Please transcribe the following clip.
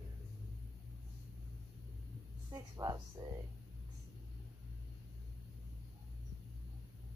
656.